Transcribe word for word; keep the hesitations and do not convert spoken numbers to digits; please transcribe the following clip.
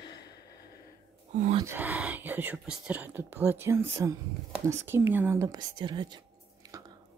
Вот. Я хочу постирать тут полотенце. Носки мне надо постирать.